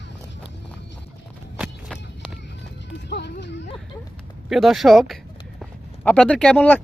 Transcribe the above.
প্রিয় দর্শক, আপনাদের কেমন লাগছে?